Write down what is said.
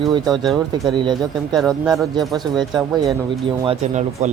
હોય તો જરૂરથી કરી લેજો, કેમ કે રોજના રોજ જે પશુ વેચાવ હોય એનો વીડિયો હું આ ચેનલ ઉપર.